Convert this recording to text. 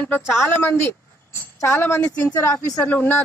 చాలా మంది సిన్సియర్ ఆఫీసర్లు ఉన్నారు.